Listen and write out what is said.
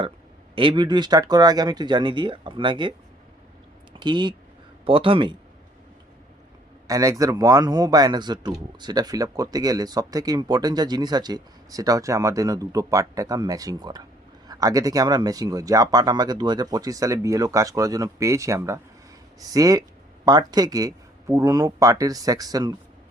এই video start করার আগে আমি একটু জানিয়ে দিই আপনাকে কি প্রথমেই অ্যানেক্সার 1 হোক বা অ্যানেক্সার 2 হোক, সেটা ফিল আপ করতে গেলে সবথেকে ইম্পর্টেন্ট যা জিনিস আছে সেটা হচ্ছে আমাদের দুটো পার্টটাকে ম্যাচিং করা। আগে থেকে আমরা ম্যাচিং করি, যা পার্ট আমাকে 2025 সালে বিএলও কাজ করার জন্য পেয়েছি আমরা, সে পার্ট থেকে পুরনো পার্টের সেকশন।